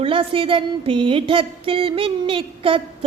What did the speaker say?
തുളസിതൻ പീഠത്തിൽ മിന്നിക്കത്തും.